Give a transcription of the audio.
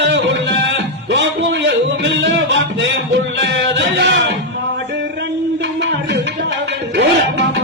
உள்ள கோபம் எதுவும் இல்ல வந்தேன் உள்ளதையா. மாடு ரெண்டு மருதாவல்ல.